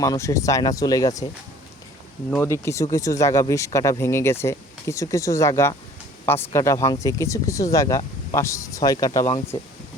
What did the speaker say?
মানুষের চায়না চলে গেছে। নদী কিছু কিছু জায়গা 20 কাটা ভেঙে গেছে, কিছু কিছু জায়গা 5 কাটা ভাঙছে, কিছু কিছু জায়গা 5-6 কাটা ভাঙছে।